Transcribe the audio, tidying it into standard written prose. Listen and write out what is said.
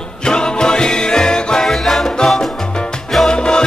Yo moriré bailando, yo.